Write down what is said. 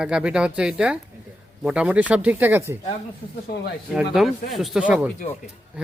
গাভীটা হচ্ছে এটা, মোটামুটি সব ঠিকঠাক আছে, একদম সুস্থ সবল ভাই, একদম সুস্থ সবল। কিছু ওকে।